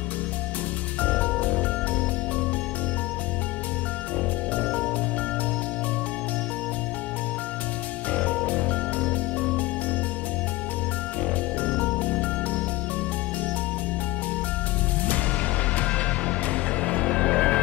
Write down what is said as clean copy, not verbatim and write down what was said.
(no speech)